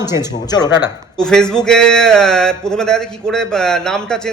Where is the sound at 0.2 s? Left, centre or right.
Centre.